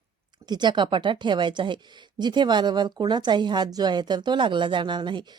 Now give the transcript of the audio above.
तिच्या कपाटात ठेवायचा आहे, जिथे वारंवार कुणाचाही हात जो आहे तर तो लागला जाणार नाही.